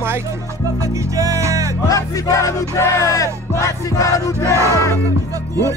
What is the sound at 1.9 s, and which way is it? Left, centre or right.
Music, left.